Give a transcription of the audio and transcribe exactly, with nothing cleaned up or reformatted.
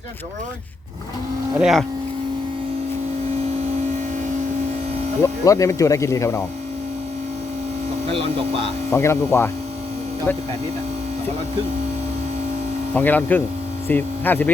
สองร้อย อันนี้อ่ะรถรถนี้มันจุได้กี่ลิตรครับน้อง สองแกลลอนกว่า สองกิโลกว่า ๆเก้าสิบแปดลิตรอ่ะสองแกลลอนครึ่ง สองกิโลครึ่งสี่ห้าสิบ